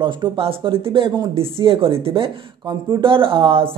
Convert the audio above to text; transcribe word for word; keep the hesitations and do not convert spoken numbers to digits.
Plus two pass କରିଥିବେ ଏବଂ D C A କରିଥିବେ, କମ୍ପ୍ୟୁଟର।